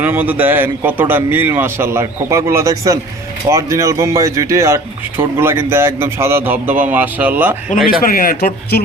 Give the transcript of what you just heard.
মধ্যে দেখেন কতটা মিল মাশাআল্লাহ। খোপাগুলা দেখছেন অরিজিনাল বোম্বাই জুটি, আর ঠোঁটগুলা কিন্তু একদম সাদা ধবধবা মাশাআল্লাহ। কোনো মিসমার্কিং নাই, ঠোঁট চুল।